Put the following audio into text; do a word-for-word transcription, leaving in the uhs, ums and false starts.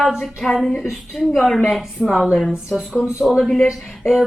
Birazcık kendini üstün görme sınavlarımız söz konusu olabilir.